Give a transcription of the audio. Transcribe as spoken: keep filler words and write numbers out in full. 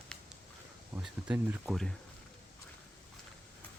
Ось мотель "Меркурій".